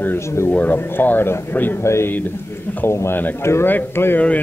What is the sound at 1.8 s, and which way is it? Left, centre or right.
A man's voice, left.